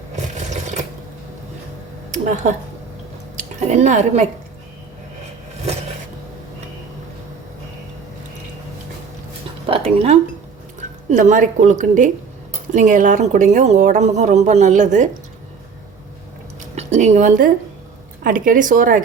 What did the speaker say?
ஆஹா, என்ன அருமை. பார்த்திங்கன்னா இந்த மாதிரி கூழு கிண்டி நீங்கள் எல்லோரும் குடிங்க. உங்கள் உடம்புக்கும் ரொம்ப நல்லது. நீங்கள் வந்து அடிக்கடி சோறாக்கி.